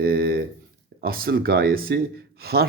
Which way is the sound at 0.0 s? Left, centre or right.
Right.